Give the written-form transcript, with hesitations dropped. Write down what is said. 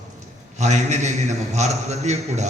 ಆ ಹಿನ್ನೆಲೆಯಲ್ಲಿ ನಮ್ಮ ಭಾರತದಲ್ಲಿಯೂ ಕೂಡ.